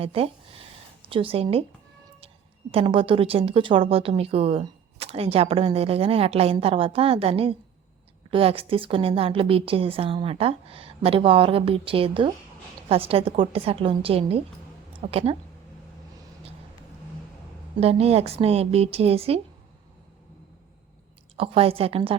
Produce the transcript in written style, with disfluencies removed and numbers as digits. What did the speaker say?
అయితే చూసేయండి. తినబోతూ రుచి ఎందుకు, చూడబోతూ మీకు నేను చెప్పడం ఎందుకులే కానీ అట్లా అయిన తర్వాత దాన్ని 2 ఎగ్స్ తీసుకుని దాంట్లో బీట్ చేసేసాను అనమాట. మరి ఓవర్గా బీట్ చేయొద్దు, ఫస్ట్ అయితే కొట్టేసి అట్లా ఉంచేయండి, ఓకేనా. దాన్ని ఎగ్స్ని బీట్ చేసి ఒక 5 సెకండ్స్.